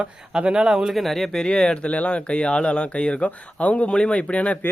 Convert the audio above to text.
அதனால் அவங்களுக்கு நிறைய பெரிய இடத்துலலாம் கை ஆளெல்லாம் கை இருக்கும். அவங்க மூலியமா இப்படியான.